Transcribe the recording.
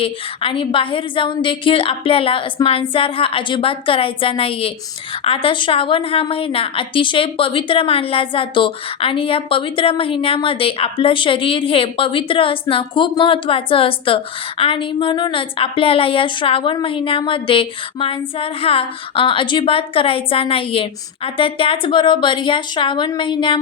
आणि बाहेर जाऊन देखील आपल्याला मांसाहार हा अजिबात करायचा नाही आहे. आता श्रावण हा महिना अतिशय पवित्र मानला जातो आणि या पवित्र महिन्यामध्ये आपलं शरीर हे पवित्र असणं खूप महत्त्वाचं असतं आणि म्हणूनच आपल्याला या श्रावण महिन्यामध्ये मांसाहार हा अजिबात करायचा नाही आहे. आता त्याचबरोबर या श्रावण महिन्या.